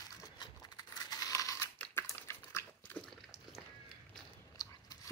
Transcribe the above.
(no speech)